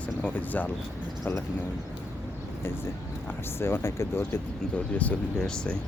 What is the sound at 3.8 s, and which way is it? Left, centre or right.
Speech, left.